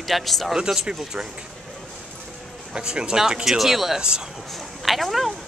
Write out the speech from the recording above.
Dutch songs. What do Dutch people drink? Mexicans like tequila. Tequila. I don't know.